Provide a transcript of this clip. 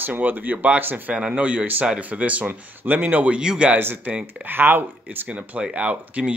World, if you're a boxing fan, I know you're excited for this one. Let me know what you guys think, how it's going to play out. Give me